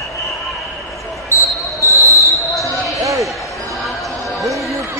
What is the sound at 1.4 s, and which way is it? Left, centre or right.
Basketball bounce, left.